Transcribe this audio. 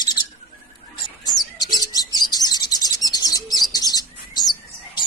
(no speech)